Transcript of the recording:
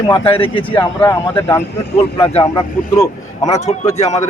মাথায় রেখেছি আমরা আমাদের ডানকুনি টোল প্লাজা, আমরা ক্ষুদ্র, আমরা ছোট্ট যে আমাদের।